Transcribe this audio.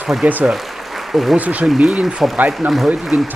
Vergesse. Russische Medien verbreiten am heutigen